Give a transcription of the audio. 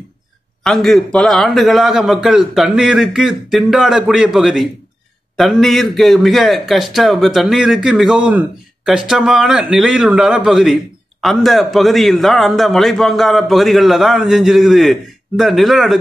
அங்கு பல ஆண்டுகளாக மக்கள் தண்ணீருக்கு திண்டாடக்கூடிய பகுதி. தண்ணீருக்கு மிகவும் கஷ்டமான நிலையில் உண்டான பகுதி. அந்த பகுதியில் தான், அந்த மலைப்பாங்கான பகுதிகளில் தான் செஞ்சிருக்குது இந்த நிலநடுக்கம்.